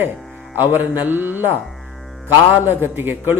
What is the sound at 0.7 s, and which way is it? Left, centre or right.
Speech, right.